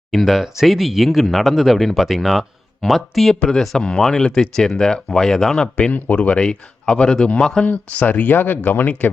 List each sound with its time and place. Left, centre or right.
0.1 s speech: centre
2.0 s speech: centre
5.9 s speech: left
7.6 s speech: left